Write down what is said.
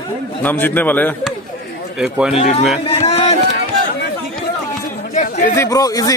हम जीतने वाले हैं, 1 पॉइंट लीड में। Easy bro, easy.